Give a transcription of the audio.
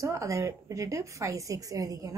So அதை விட்டுட்டு 5 6 எழுதிக்கணும்.